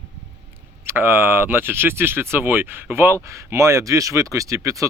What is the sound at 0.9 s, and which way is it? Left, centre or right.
Speech, right.